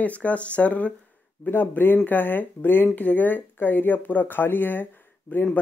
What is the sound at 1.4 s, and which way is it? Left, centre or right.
Speech, left.